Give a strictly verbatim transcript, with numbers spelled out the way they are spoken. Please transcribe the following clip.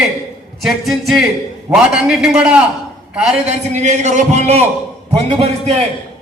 చర్చించి వాటన్నిటిని కూడా కార్యదర్శి నివేదిక రూపంలో పొందుపరిస్తే.